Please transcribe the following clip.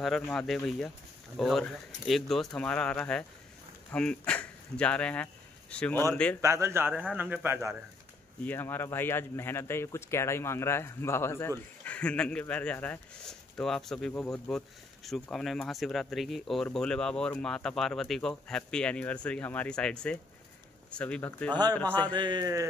हर हर महादेव भैया। और एक दोस्त हमारा आ रहा है, हम जा रहे हैं शिव मंदिर, पैदल जा रहे हैं, नंगे पैर जा रहे हैं। ये हमारा भाई आज मेहनत है, ये कुछ कैड़ा ही मांग रहा है बाबा से, नंगे पैर जा रहा है। तो आप सभी को बहुत बहुत शुभकामनाएं महाशिवरात्रि की, और भोले बाबा और माता पार्वती को हैप्पी एनिवर्सरी हमारी साइड से, सभी भक्त हर महादेव।